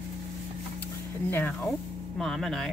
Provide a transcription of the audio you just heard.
Now, Mom and I